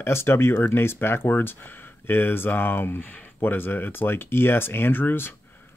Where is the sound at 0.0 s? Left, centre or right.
Left.